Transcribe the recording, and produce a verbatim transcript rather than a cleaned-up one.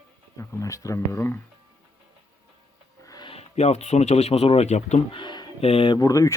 Yakınlaştıramıyorum. Bir hafta sonu çalışması olarak yaptım. Ee, burada üç.